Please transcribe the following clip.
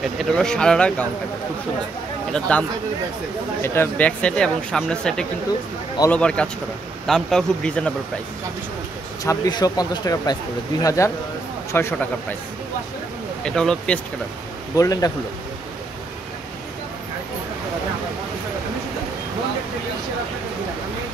এটা হলো সারারা গাউন টাইপের, খুব সুন্দর। এটার দাম, এটা ব্যাক সাইডে এবং সামনের সাইডে কিন্তু অল ওভার কাজ করা। দামটাও খুব রিজনেবল প্রাইস, 2650 টাকা প্রাইস পড়বে, 2600 টাকা প্রাইস। এটা হলো পেস্ট কালার, গোল্ডেনটা খুলো।